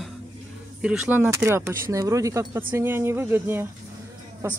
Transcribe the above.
Перешла на тряпочные. Вроде как по цене они выгоднее.